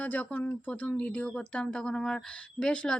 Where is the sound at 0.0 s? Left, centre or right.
Centre.